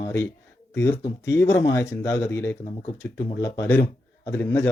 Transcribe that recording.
മാറി തീർത്തും തീവ്രമായ ചിന്താഗതിയിലേക്ക് നമുക്ക് ചുറ്റുമുള്ള പലരും, അതിൽ ഇന്ന.